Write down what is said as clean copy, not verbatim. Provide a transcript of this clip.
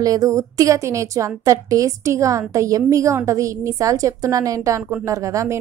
లేదు, ఉత్తిగా తినేయచ్చు. అంత టేస్టీగా అంత యమ్మీగా ఉంటుంది. ఇన్నిసార్లు చెప్తున్నాను ఏంటో అనుకుంటున్నారు కదా, మేము.